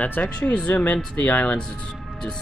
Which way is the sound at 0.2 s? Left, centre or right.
Left.